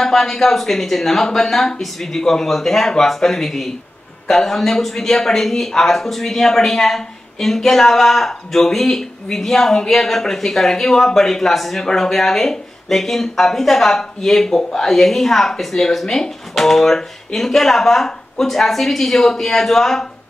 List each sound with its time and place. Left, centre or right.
0.0 s speech: centre